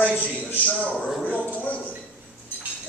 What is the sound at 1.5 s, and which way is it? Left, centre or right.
Speech, left.